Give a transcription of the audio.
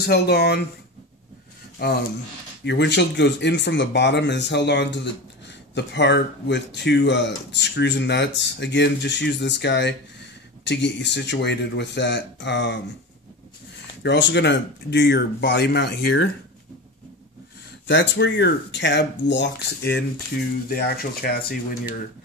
Held on. Your windshield goes in from the bottom and is held on to the part with two screws and nuts. Again, just use this guy to get you situated with that. You're also going to do your body mount here. That's where your cab locks into the actual chassis when you're